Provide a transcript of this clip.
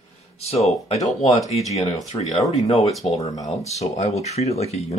So I don't want AgNO3. I already know its molar amount, so I will treat it like a unit.